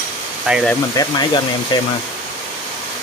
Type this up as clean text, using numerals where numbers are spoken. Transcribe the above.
Đây để mình test máy cho anh em xem ha.